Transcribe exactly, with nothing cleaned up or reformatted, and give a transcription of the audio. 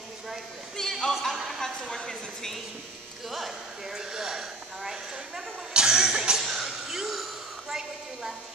You write with? Oh, I learned how to work as a team. Good, very good. All right, so remember when you're serving, if you write with your left